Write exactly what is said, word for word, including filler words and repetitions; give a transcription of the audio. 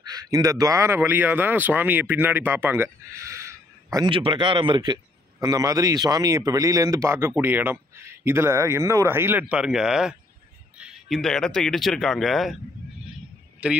இந்த துவார வழியாக தான் சுவாமியை பின்னாடி பார்ப்பாங்க. அஞ்சு பிரகாரம் இருக்குது. அந்த மாதிரி சுவாமியை இப்போ வெளியிலேருந்து பார்க்கக்கூடிய இடம். இதில் என்ன ஒரு ஹைலைட் பாருங்க, இந்த இடத்த இடிச்சிருக்காங்க. தெரியுது.